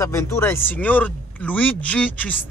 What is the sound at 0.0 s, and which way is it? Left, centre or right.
Speech, centre.